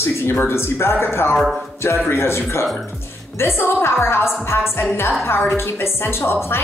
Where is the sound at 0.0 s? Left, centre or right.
Left.